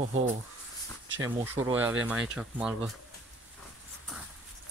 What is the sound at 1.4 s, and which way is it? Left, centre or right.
Speech, centre.